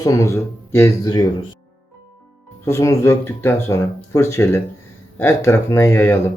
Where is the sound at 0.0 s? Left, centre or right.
Centre.